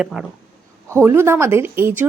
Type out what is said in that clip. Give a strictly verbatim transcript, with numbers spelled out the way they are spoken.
পারো। হলুদ আমাদের এই জন্য।